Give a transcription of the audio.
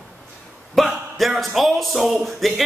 But there's also the